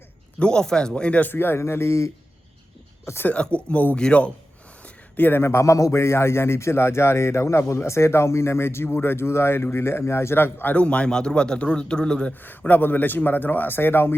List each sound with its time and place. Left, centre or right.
0.3 s a man's voice: centre
1.3 s a man's voice: left
3.2 s a man's voice: centre
5.1 s a man's voice: left
5.4 s a man's voice: left
10.8 s a man's voice: centre
12.3 s speech: left